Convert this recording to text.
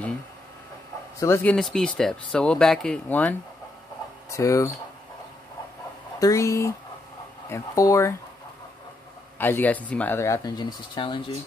So let's get into speed steps. So we'll back it 1, 2, 3, and 4. As you guys can see, my other Athearn Genesis Challenger.